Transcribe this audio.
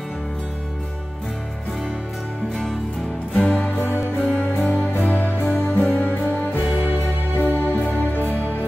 (no speech)